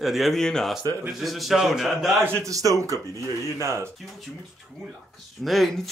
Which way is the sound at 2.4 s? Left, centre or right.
Right.